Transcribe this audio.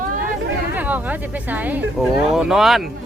ไม่ออกแล้วจะไปใส่ โอ้นอน